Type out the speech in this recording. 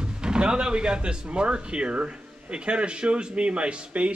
Now that we got this mark here, it kind of shows me my space.